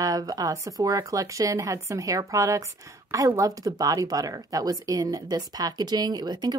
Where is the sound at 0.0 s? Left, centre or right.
Right.